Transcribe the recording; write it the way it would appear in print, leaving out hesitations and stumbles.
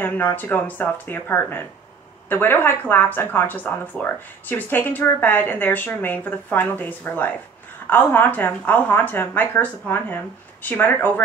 Him not to go himself to the apartment. The widow had collapsed unconscious on the floor. She was taken to her bed, and there she remained for the final days of her life. "I'll haunt him, I'll haunt him, my curse upon him," she muttered over.